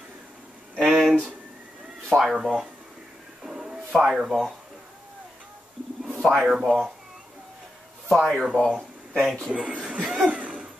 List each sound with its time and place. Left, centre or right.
0.7 s a sound: centre
2.0 s speech: centre
3.4 s a sound: centre
4.0 s a man's voice: centre
6.2 s a man's voice: centre
8.1 s speech: centre
9.5 s a man's voice: right
9.9 s cough: centre
10.4 s cough: right